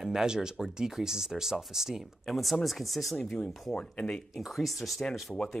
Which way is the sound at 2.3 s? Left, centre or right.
Centre.